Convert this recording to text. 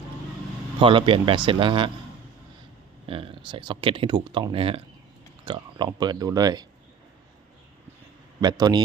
พอเราเปลี่ยนแบตเสร็จแล้วฮะ ใส่ซ็อกเก็ตให้ถูกต้องนะฮะ ก็ลองเปิดดูเลย แบตตัวนี้